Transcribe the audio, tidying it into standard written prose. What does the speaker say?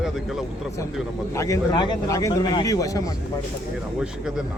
ಅದಕ್ಕೆಲ್ಲ ಉತ್ತರ ಕೊಡ್ತೀವಿ ನಮ್ಮ ಹತ್ರ. ನಾಗೇಂದ್ರ ಇಡೀ ವಶ ಮಾಡ್ತೀವಿ. ಏನು ಅವಶ್ಯಕತೆ.